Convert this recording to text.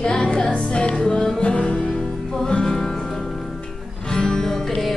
Migajas de tu amor por mí. No creo.